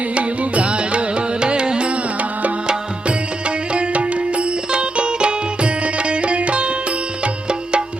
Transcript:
ઉગાડ્યો રે હા.